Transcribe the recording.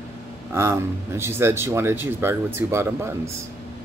And she said she wanted a cheeseburger with two bottom buns.